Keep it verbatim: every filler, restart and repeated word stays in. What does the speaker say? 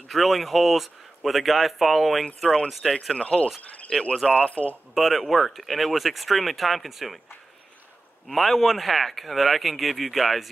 Drilling holes with a guy following, throwing stakes in the holes. It was awful, but it worked, and it was extremely time consuming. My one hack that I can give you guys